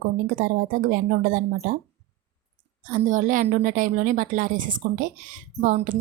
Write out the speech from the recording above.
ఇంకా తర్వాత ఎండ ఉండదన్నమాట. అందువల్ల ఎండ ఉన్న టైంలోనే బట్టలు ఆరేసేసుకుంటే బాగుంటుంది.